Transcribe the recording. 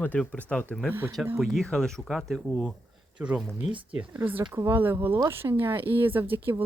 Представте, ми поїхали шукати у чужому місті. Роздрукували оголошення і завдяки.